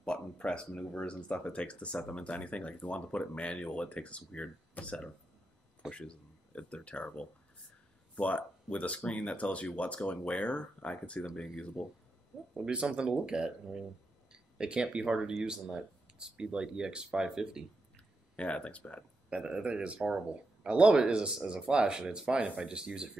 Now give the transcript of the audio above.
Button press maneuvers and stuff it takes to set them into anything. Like if you wanted to put it manual, it takes this weird set of pushes and they're terrible. But with a screen that tells you what's going where, I could see them being usable. It'll be something to look at. I mean, it can't be harder to use than that Speedlight EX550. Yeah, that thing's bad. That thing is horrible. I love it as a flash, and it's fine if I just use it for